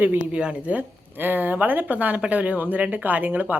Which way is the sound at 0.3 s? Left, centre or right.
Right.